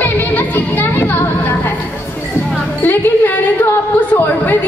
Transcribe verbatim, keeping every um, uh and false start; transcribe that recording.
में बस इतना ही भाव होता है। लेकिन मैंने तो आपको सौ रुपए।